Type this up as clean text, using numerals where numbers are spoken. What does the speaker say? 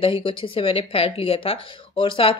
दही को अच्छे से मैंने फेंट लिया था और साथ।